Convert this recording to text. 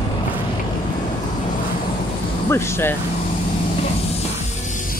Бывшая.